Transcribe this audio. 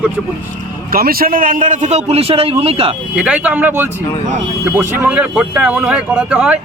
করছে পুলিশ। কমিশনের আন্ডারে থেকেও পুলিশের এই ভূমিকা। এটাই তো আমরা বলছি যে পশ্চিমবঙ্গের ভোটটা এমন হয়ে করাতে হয়।